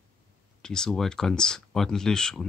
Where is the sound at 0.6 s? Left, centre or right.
Centre.